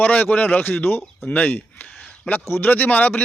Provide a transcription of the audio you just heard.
વર્ષ કોઈને લક્ષ દીધું નહીં. મતલબ કુદરતી મારા પેલી.